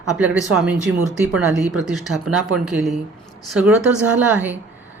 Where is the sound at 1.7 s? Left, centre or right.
Centre.